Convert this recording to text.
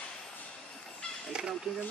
ហើយក្រោកចេញទៅ។